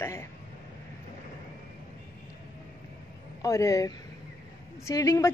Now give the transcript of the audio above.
है। और सीडलिंग।